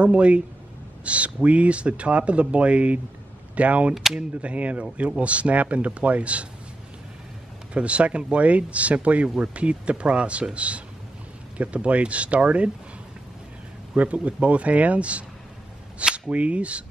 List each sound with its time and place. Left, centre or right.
0.0 s speech: right
3.9 s speech: centre
4.4 s speech: right
7.7 s speech: right
13.9 s speech: right